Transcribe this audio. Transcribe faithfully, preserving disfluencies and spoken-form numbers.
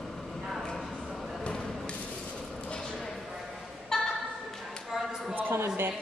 It's coming back.